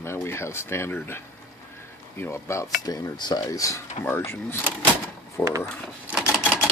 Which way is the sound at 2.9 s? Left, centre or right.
Left.